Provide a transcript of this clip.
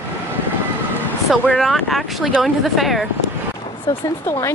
So we're not actually going to the fair. So since the line